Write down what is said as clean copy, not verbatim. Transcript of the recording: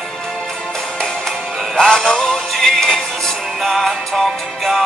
But I know Jesus and I talk to God.